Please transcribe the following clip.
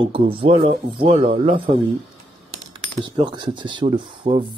Donc voilà la famille. J'espère que cette session de foi.